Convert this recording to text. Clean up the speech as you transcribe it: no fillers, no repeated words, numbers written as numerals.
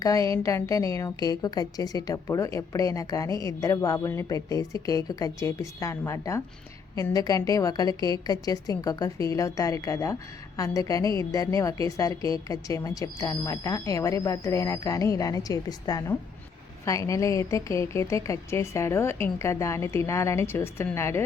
ఇంకా ఏంటంటే నేను కేకు కట్ చేసేటప్పుడు ఎప్పుడైనా కానీ ఇద్దరు బాబుల్ని పెట్టేసి కేకు కట్ చేపిస్తాను అనమాట. ఎందుకంటే ఒకరు కేక్ కట్ చేస్తే ఇంకొకరు ఫీల్ అవుతారు కదా, అందుకని ఇద్దరిని ఒకేసారి కేక్ కట్ చేయమని చెప్తాను అనమాట. ఎవరి బర్త్డే అయినా కానీ ఇలానే చేపిస్తాను. ఫైనల్లీ అయితే కేక్ అయితే కట్ చేశాడు. ఇంకా దాన్ని తినాలని చూస్తున్నాడు.